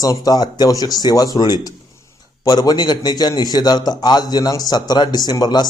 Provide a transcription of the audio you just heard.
संस्था अत्यावश्यक सेवा सुरळीत. परभणी घटनेच्या निषेधार्थ आज दिनांक 17 डिसेंबरला.